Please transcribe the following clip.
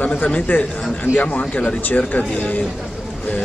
Fondamentalmente andiamo anche alla ricerca di